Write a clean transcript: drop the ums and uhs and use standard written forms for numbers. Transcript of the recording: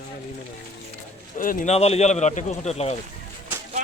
నినాదాలు ఇవ్వాలి మీరు, అట్టే కూర్చుంటే ఎట్లా కాదు.